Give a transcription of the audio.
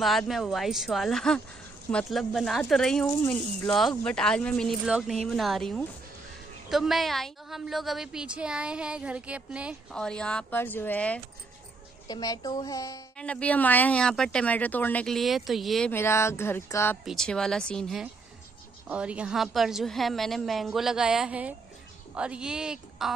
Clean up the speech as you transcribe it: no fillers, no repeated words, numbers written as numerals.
बाद में वॉइस वाला मतलब बना तो रही हूँ ब्लॉग, बट आज मैं मिनी ब्लॉग नहीं बना रही हूँ। तो मैं आई, तो हम लोग अभी पीछे आए हैं घर के अपने, और यहाँ पर जो है टमाटो है। एंड अभी हम आए हैं यहाँ पर टमाटो तोड़ने के लिए। तो ये मेरा घर का पीछे वाला सीन है, और यहाँ पर जो है मैंने मैंगो लगाया है, और ये एक।